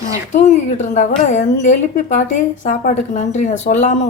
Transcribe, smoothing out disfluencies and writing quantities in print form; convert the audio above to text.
நான் தூங்கிக்கிட்டு இருந்தால் கூட எழுப்பி பாட்டி சாப்பாட்டுக்கு நன்றி நான் சொல்லாமல்.